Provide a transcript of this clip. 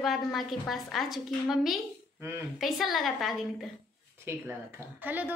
बाद माँ के पास आ चुकी हूँ। मम्मी कैसा लगा था आगे नहीं तो? ठीक लगा था। हेलो।